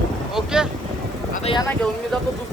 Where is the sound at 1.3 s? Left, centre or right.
Centre.